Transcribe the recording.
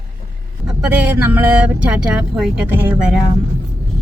അപ്പോൾ ദേ നമ്മൾ ടാറ്റ പോയിട്ടൊക്കെ വരാം.